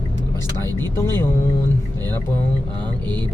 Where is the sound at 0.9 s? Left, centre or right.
Centre.